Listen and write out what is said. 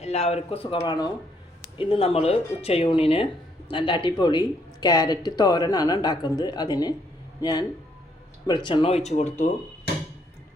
എല്ലാവർക്കും സുഖമാണോ? ഇന്ന് നമ്മൾ ഉച്ചയൂണിന് നല്ല അടിപൊളി ക്യാരറ്റ് തോരനാണ് ഉണ്ടാക്കുന്നത്. അതിന് ഞാൻ വെളിച്ചെണ്ണ ഒഴിച്ചു കൊടുത്തു.